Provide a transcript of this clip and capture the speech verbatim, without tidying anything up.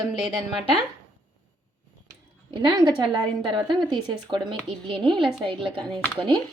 లేదనమాట. ఇలా ఇంకా చల్లారిన తర్వాత ఇంకా తీసేసుకోవడమే ఇడ్లీని ఇలా సైడ్లకు అనేసుకొని.